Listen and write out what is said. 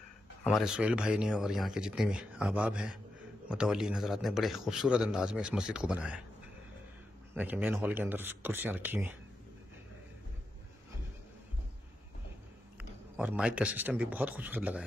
हमारे सोहेल भाई ने और यहाँ के जितने भी अहबाब हैं, मुतवल्ली हज़रात ने बड़े खूबसूरत अंदाज में इस मस्जिद को बनाया है। देखिए मेन हॉल के अंदर कुर्सियाँ रखी हुई हैं और माइक का सिस्टम भी बहुत खूबसूरत लगा है।